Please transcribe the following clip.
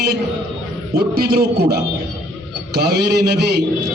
ಹುಟ್ಟಿದ್ರೂ ಕೂಡ ಕಾವೇರಿ ನದಿ.